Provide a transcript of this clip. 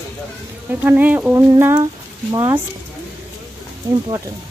এখানে ওড়না, mask important.